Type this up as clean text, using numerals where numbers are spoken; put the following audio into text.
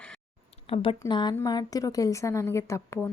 But ನಾನು ಮಾಡ್ತಿರೋ ಕೆಲಸ ನನಗೆ ತಪ್ಪು.